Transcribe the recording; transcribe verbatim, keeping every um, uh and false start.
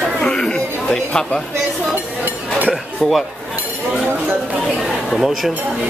De papa. For what? Promotion?